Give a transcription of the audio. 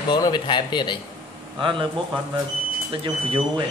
បងនឹងវាថែមទៀតអី? អត់លើមុខគ្រាន់តែដូចយើង view ឯង។